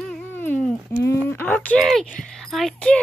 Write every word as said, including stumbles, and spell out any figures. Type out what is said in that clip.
Mm, okay, I get.